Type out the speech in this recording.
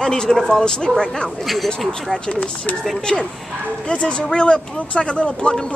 And he's going to fall asleep right now if you just keep scratching his little chin. This is a real, it looks like a little plug and